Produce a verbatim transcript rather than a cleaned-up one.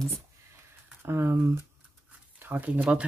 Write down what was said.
Um, talking about